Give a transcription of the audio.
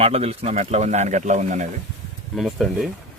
మాటలు తెలుసుకుందాం ఎట్లా ఉంది, ఆయనకి ఎట్లా ఉంది అనేది. నమస్తే అండి.